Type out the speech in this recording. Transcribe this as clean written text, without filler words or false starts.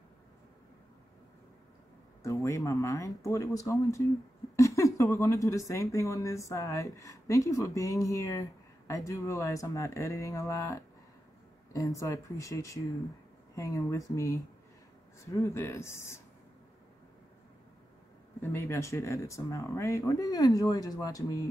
the way my mind thought it was going to. So we're going to do the same thing on this side. Thank you for being here. I do realize I'm not editing a lot, and so I appreciate you hanging with me through this. And maybe I should edit some out, right? Or do you enjoy just watching me